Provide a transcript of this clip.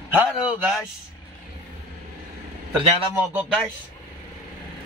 Halo guys. Ternyata mogok guys.